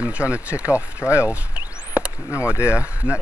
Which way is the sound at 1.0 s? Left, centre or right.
Left.